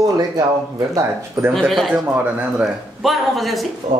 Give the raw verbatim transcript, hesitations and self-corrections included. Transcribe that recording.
Legal, verdade. Podemos até Não é verdade? Fazer uma hora, né, André? Bora, vamos fazer assim? Ó.